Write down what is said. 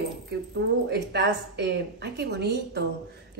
Que tú estás, ay, qué bonito.